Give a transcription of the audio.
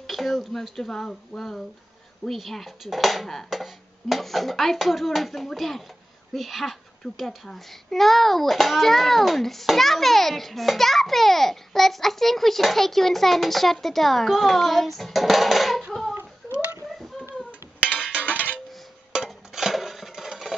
Killed most of our world. We have to kill her. I thought all of them were dead. We have to get her. No! Don't! Stop it! Stop it! I think we should take you inside and shut the door. Guards! Okay? Get her! Go get her!